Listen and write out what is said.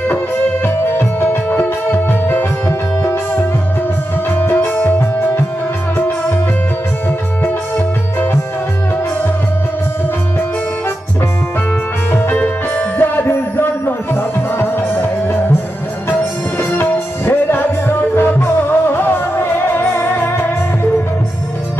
যার জন্য সব হারাইলাম সে রাখলো না মনে।